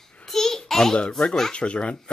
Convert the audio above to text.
On the regular treasure hunt.